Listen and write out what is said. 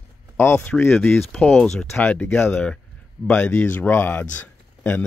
All three of these poles are tied together by these rods and